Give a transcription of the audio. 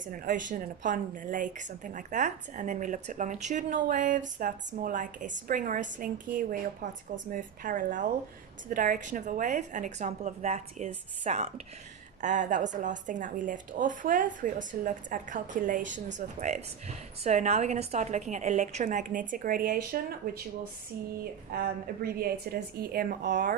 In an ocean, in a pond, in a lake, something like that. And then we looked at longitudinal waves. That's more like a spring or a slinky where your particles move parallel to the direction of the wave. An example of that is sound. That was the last thing that we left off with. We also looked at calculations with waves. So now we're going to start looking at electromagnetic radiation, which you will see abbreviated as EMR.